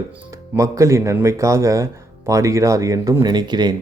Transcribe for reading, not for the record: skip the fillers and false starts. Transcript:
மக்களின் நன்மைக்காக பாடுகிறார் என்றும் நினைக்கிறேன்.